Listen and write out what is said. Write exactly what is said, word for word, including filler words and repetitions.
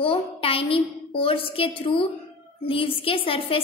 वो tiny pores के through leaves के सरफेस।